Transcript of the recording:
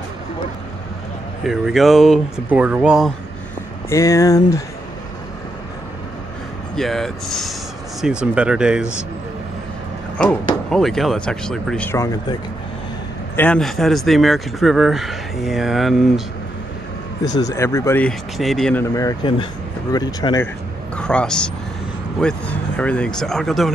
Here we go, the border wall. And yeah, it's seen some better days. Oh, holy cow, that's actually pretty strong and thick. And that is the American River, and this is everybody, Canadian and American, everybody trying to cross with everything. So Algodón.